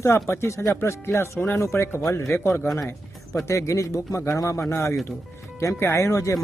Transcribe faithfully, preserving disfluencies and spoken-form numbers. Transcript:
તો આ પચીસ હજાર પ્લસ કિલા સોનાનું પણ એક વર્લ્ડ રેકોર્ડ ગણાય, પણ તે ગિનીઝ બુકમાં ગણવામાં ન આવ્યું હતું, કેમ કે આયરો જે.